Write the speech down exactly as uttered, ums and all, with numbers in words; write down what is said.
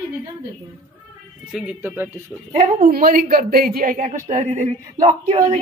ସେ ଗୀତ ପ୍ରାକ୍ଟିସ କରୁଛି। ଏ ମୁଁ ବୁମରିଂ କରିଦେଇଛି, କାହାକୁ ଷ୍ଟୋରି ଦେବି ଲକି।